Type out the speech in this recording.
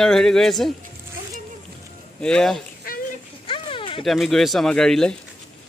আৰু হেৰি গৈ আছে। এয়া এতিয়া আমি গৈ আছোঁ আমাৰ গাড়ীলৈ।